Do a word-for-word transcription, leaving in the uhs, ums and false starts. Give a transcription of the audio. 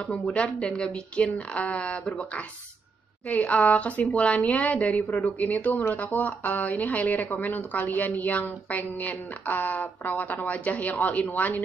Memudar dan gak bikin uh, berbekas. Oke, uh, kesimpulannya dari produk ini tuh menurut aku uh, ini highly recommend untuk kalian yang pengen uh, perawatan wajah yang all in one. Ini.